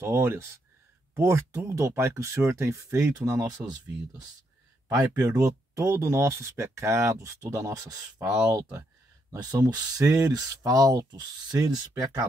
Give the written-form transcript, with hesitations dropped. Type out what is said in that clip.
Vitórias, por tudo, ó Pai, que o Senhor tem feito nas nossas vidas. Pai, perdoa todos os nossos pecados, todas as nossas faltas. Nós somos seres faltos, seres pecadores.